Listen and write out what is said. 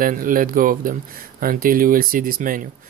Then let go of them until you will see this menu.